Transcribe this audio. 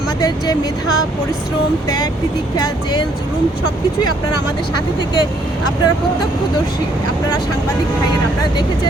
আমাদের যে মেধা, পরিশ্রম, ত্যাগ, তিতিক্ষা, জেল, জুলুম সব কিছুই আপনারা আমাদের সাথে থেকে আপনারা প্রত্যক্ষদর্শী, আপনারা সাংবাদিক ভাইয়েরা আপনারা দেখেছেন।